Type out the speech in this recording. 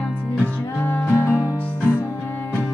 Is just the same.